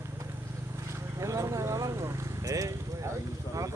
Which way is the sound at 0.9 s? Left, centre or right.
Right.